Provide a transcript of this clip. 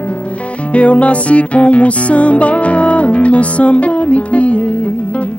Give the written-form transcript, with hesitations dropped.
Eu nasci com o samba, no samba me criei.